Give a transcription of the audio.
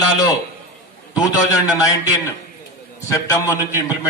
జిల్లాలో 2019 సెప్టెంబర్ నుంచి ఇంప్లిమెంట్.